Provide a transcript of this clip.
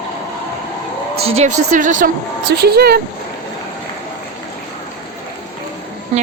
Co się dzieje? Wszyscy wrzeszczą. Co się dzieje?